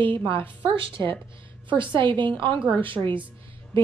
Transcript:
My first tip for saving on groceries.